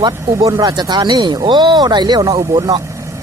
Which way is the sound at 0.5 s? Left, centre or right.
Right.